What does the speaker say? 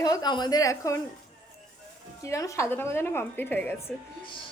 হোক, আমাদের এখন কি যেন সাজানো গোজানো কমপ্লিট হয়ে গেছে।